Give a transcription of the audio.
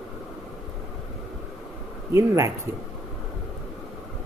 In vacuum.